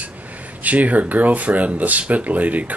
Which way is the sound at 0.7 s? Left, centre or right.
Right.